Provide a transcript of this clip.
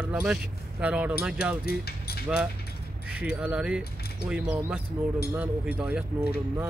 Zəhərləmək qərarına gəldi və şiələri o imamət nurundan, o hidayət nurundan.